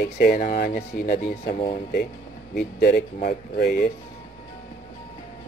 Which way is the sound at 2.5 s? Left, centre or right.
Left.